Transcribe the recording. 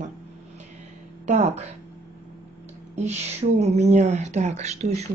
Так, еще у меня, так, что еще?